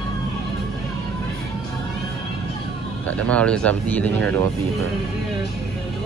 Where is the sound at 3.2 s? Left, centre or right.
Centre.